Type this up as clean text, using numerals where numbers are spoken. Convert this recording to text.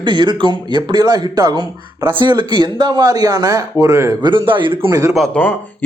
எப்படி இருக்கும், எப்படியெல்லாம் ஹிட் ஆகும், ரசிகர்களுக்கு எந்த மாதிரியான ஒரு விருந்தாக இருக்கும்னு எதிர்பார்த்தோம்.